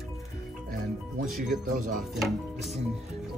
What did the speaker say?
And once you get those off, then this thing